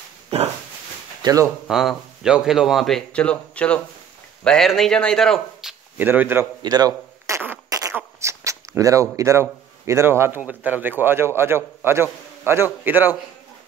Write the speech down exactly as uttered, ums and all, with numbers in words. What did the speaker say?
चलो हाँ जाओ खेलो वहां पे, चलो चलो, बाहर नहीं जाना, इधर आओ, इधर आओ, इधर आओ, इधर आओ, इधर आओ, इधर आओ, इधर आओ, हाथों की तरफ देखो, आ जाओ आ जाओ आ जाओ आ जाओ, इधर आओ।